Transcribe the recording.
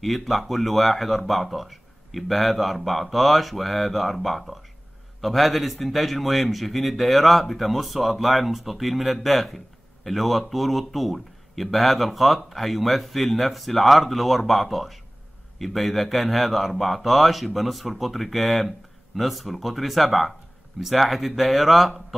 يطلع كل واحد 14، يبقى هذا 14 وهذا 14. طب هذا الاستنتاج المهم، شايفين الدائرة بتمس أضلاع المستطيل من الداخل اللي هو الطول والطول، يبقى هذا الخط هيمثل نفس العرض اللي هو 14. يبقى إذا كان هذا 14 يبقى نصف القطر كام؟ نصف القطر 7. مساحة الدائرة.